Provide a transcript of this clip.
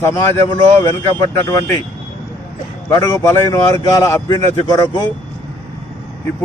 సమాజంలో వెనుకబడ్డటువంటి బడుగు బలహీన వర్గాల అభ్యున్నతి కొరకు. ఇప్పుడు.